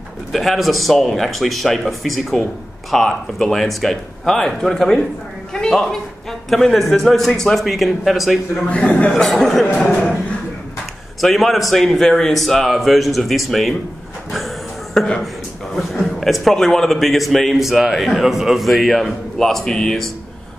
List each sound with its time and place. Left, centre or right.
0.3 s a man's voice: centre
8.6 s a man's voice: left
9.2 s a man's voice: centre
11.1 s a man's voice: centre
15.0 s a man's voice: centre